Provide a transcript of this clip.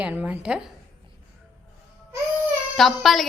అనమాట. తప్పాలి.